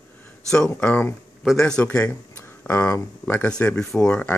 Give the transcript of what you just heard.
So, but that's okay. Like I said before, I